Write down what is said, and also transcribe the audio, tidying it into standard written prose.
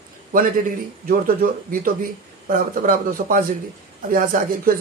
180 degree, जोड़ तो जोड़, बी तो बी, बराबर तो बराबर 205 डिग्री। अब यहाँ से आके।